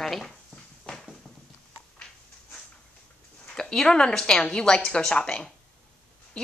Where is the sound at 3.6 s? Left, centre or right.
Centre.